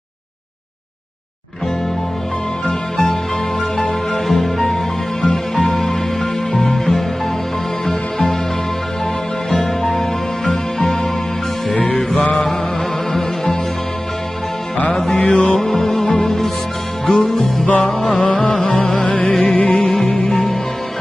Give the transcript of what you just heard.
Te vas, adiós, goodbye.